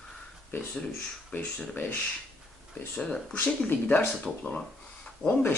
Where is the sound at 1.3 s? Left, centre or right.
Left.